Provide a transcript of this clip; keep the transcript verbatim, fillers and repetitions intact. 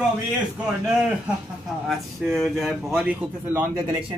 Corner आज जो है बहुत ही खूबसूरत लॉन का कलेक्शन।